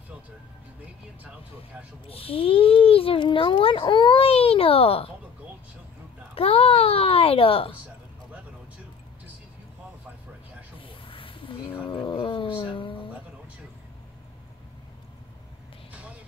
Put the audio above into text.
Filter, you may be entitled to a cash award. Jeez, there's no one on. God. 1102 to see if you qualify for a cash award. 800-847-1102.